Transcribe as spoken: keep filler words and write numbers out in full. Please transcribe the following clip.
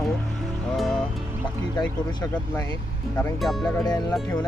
अं, बाकी काही करू शकत नाही, कारण की आपल्याकडे यांना ठेवण्या.